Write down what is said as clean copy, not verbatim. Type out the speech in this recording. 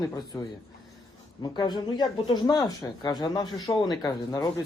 Не працює. Ну каже, ну як, бо то ж наше. Каже, а наше що вони, каже, нароблять.